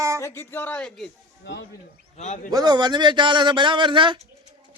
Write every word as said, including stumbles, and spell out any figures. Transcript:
એક ગીત ગવરાવ, એક ગીત. બધું વનવે ચાલે છે, બરાબર છે.